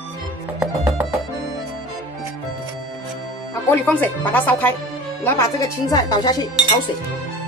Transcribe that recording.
啊，锅里放水，把它烧开，然后把这个青菜倒下去焯水。